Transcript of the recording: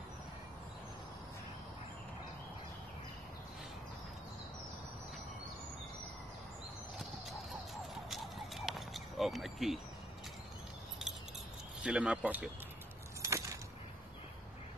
Oh, my key. Still in my pocket.